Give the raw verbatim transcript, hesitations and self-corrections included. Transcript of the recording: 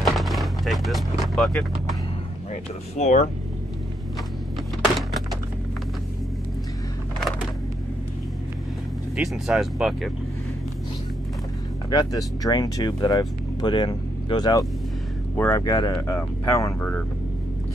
Take this bucket, bring it to the floor. It's a decent sized bucket. I've got this drain tube that I've put in, goes out where I've got a um, power inverter.